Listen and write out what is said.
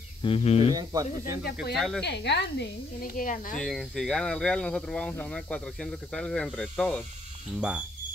Serían 400 quetzales. Que gane. Tiene que ganar. Si gana el Real, nosotros vamos a ganar 400 quetzales entre todos. Va.